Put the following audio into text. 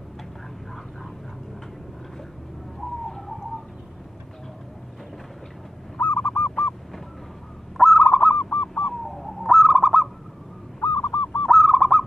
(no speech)